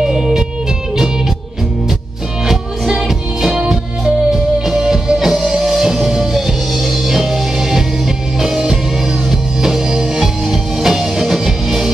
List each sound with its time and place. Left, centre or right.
0.0 s music: centre
2.4 s music: centre